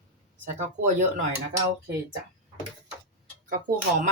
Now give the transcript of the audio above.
ใส่ข้าวคั่วเยอะหน่อยนะก็โอเคจ้ะ ข้าวคั่วหอม